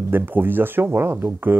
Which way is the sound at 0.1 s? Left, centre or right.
Right.